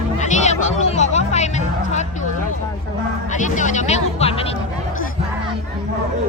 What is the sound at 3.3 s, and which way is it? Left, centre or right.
Speech, left.